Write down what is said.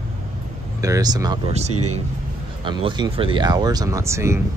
There is some outdoor seating. I'm looking for the hours. I'm not seeing.